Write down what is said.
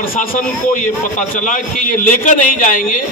प्रशासन को ये पता चला कि ये लेकर नहीं जाएंगे।